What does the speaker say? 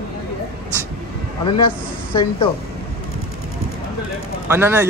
Ananya centre. Ananya.